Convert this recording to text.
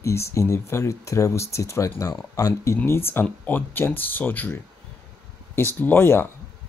Is in a very terrible state right now and he needs an urgent surgery. His lawyer.